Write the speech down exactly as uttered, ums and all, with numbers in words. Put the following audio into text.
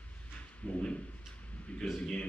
Moment, because again,